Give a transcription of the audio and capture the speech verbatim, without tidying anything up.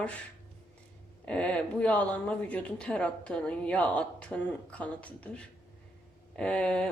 E, bu yağlanma vücudun ter attığının, yağ attığının kanıtıdır. E,